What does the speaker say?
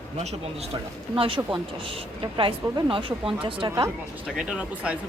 950 টাকা। 950, এটা প্রাইস পড়বে 950 টাকা। 950 টাকা। এটার আপু সাইজ।